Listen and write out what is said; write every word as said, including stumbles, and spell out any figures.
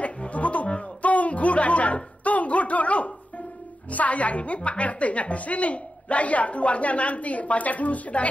Tunggu, tunggu, tunggu dulu, tunggu dulu. Saya ini Pak R T-nya di sini. Lah iya, keluarnya nanti. Baca dulu skenario.